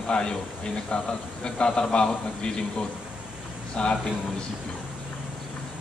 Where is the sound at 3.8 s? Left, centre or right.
Left.